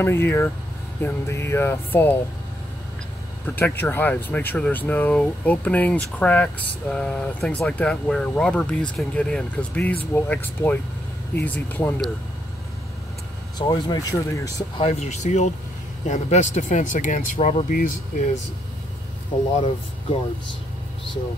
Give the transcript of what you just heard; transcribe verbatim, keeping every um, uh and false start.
Of year in the uh, fall, protect your hives. Make sure there's no openings, cracks, uh, things like that where robber bees can get in, because bees will exploit easy plunder. So always make sure that your hives are sealed, and the best defense against robber bees is a lot of guards. So.